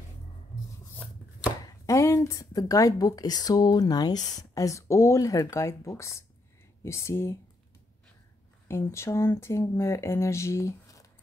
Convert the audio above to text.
And the guidebook is so nice, as all her guidebooks. You see, Enchanting Mer Energy.